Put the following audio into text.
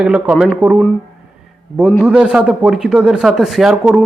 গেলে কমেন্ট করুন, বন্ধুদের সাথে পরিচিতদের সাথে শেয়ার করুন।